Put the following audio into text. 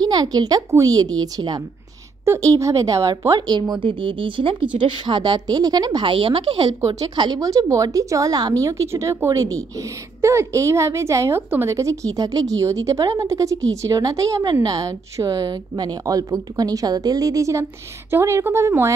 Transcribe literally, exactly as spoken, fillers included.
নারকেলটা কুড়িয়ে দিয়েছিলাম। তো এইভাবে দেওয়ার পর এর মধ্যে দিয়ে দিয়েছিলাম কিছুটা সাদা তেল। এখানে ভাই আমাকে হেল্প করছে, খালি বলছে বড়দি চল আমিও কিছুটা করে দিই। তো এইভাবে যাই হোক, তোমাদের কাছে ঘি থাকলে ঘিও দিতে পারো, আমাদের কাছে ঘি ছিল না তাই আমরা না মানে অল্প একটুখানি সাদা তেল দিয়ে দিয়েছিলাম। যখন এরকমভাবে ময়া।